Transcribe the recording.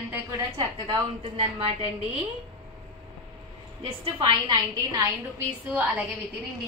అంతా కూడా చక్కగా ఉంటుందన్నమాట అండి. Just 599 rupees. అలాగే విత్ ఇన్ India.